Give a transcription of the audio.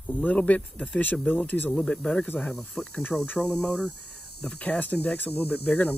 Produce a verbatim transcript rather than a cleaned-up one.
A little bit, the fishability is a little bit better because I have a foot controlled trolling motor. The casting deck's a little bit bigger, and I'm